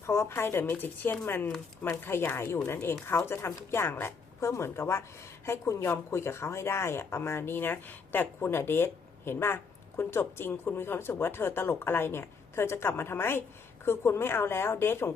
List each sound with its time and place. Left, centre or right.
0.0 s speech: left